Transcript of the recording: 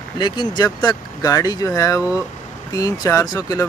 लेकिन जब तक गाड़ी जो है वो 300-400 किलोमीटर।